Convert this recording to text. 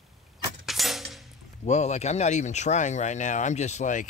Well, like, I'm not even trying right now. I'm just like